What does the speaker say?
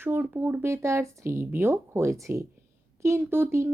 পূর্বে তার স্ত্রী বিয়োগ হয়েছে, কিন্তু তিনি।